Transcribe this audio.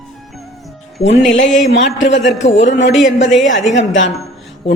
உன் நிலையை மாற்றுவதற்கு ஒரு நொடி என்பதே அதிகம்தான்.